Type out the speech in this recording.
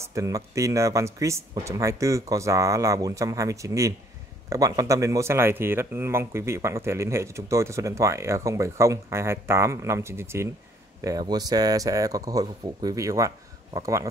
Aston Martin Vanquish 1.24 có giá là 429.000. Các bạn quan tâm đến mẫu xe này thì rất mong quý vị bạn có thể liên hệ cho chúng tôi theo số điện thoại 070 228 5999 để Vua Xe sẽ có cơ hội phục vụ quý vị và các bạn. Và các bạn có